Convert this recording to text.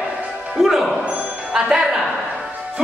1, a terra.